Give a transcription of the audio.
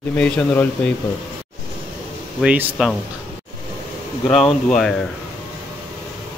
Sublimation roll paper. Waste tank. Ground wire.